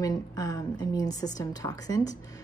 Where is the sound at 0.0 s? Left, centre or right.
Centre.